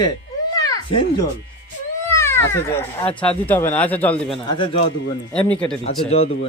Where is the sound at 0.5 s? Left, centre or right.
Centre.